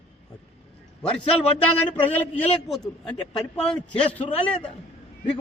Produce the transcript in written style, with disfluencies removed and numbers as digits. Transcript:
వర్షాలు పడ్డా కానీ ప్రజలకు ఇవ్వలేకపోతున్నారు. అంటే పరిపాలన చేస్తుర్రా లేదా? మీకు?